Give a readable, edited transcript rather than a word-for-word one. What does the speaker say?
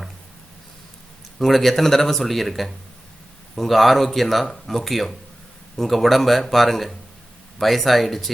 உங்களுக்கு எத்தனை தடவை சொல்லியிருக்கேன், உங்கள் ஆரோக்கியம்தான் முக்கியம். உங்கள் உடம்ப பாருங்கள், வயசாயிடுச்சு.